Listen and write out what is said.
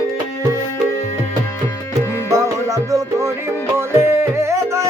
বাউল আব্দুল করিম বলে।